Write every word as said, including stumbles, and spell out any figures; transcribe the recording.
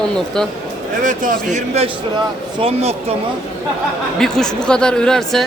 Son nokta. Evet abi, yirmi beş lira. Son nokta mı? Bir kuş bu kadar ürerse.